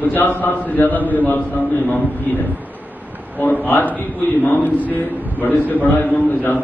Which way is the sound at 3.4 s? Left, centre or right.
Left.